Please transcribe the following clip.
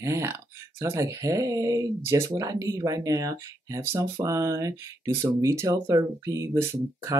Now. So I was like, hey, just what I need right now. Have some fun, do some retail therapy with some